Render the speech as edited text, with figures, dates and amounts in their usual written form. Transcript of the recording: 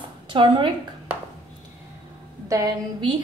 Turmeric. Then we